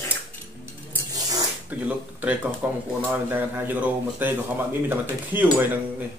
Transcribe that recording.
ទឹកជ្រលក់ត្រីកោះកុងបងប្អូនអើយតែថាយើងរកម្ទេសក្រហមអត់មានមានតែម្ទេសខៀវហើយនឹងនេះ។